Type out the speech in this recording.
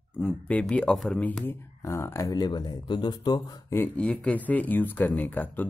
पे भी ऑफर में ही अवेलेबल है। तो दोस्तों ये कैसे यूज़ करने का, तो।